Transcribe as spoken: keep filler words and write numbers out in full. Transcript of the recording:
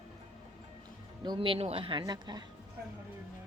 ดูเมนูอาหารนะคะ